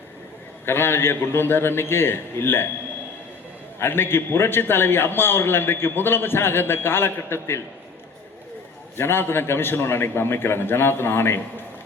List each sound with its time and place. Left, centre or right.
0.6 s a man's voice: left
3.8 s a man's voice: left
9.0 s a man's voice: left